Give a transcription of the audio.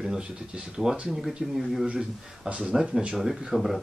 Приносит эти ситуации негативные в его жизнь, а сознательно человек их обратно.